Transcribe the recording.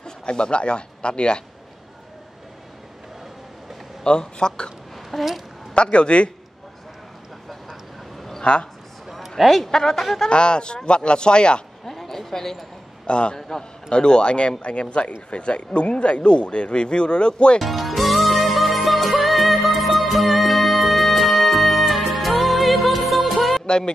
Anh bấm lại rồi, tắt đi này. Fuck. Tắt kiểu gì? Hả? Đấy, tắt rồi, tắt rồi, tắt rồi. À, vặn là xoay à? Đấy, xoay lên là tắt. À, nói đùa anh em dạy phải dạy đúng dạy đủ để review nó đỡ quê. Đây mình.